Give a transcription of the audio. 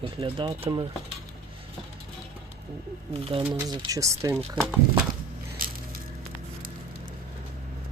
Виглядатиме дана запчастинка.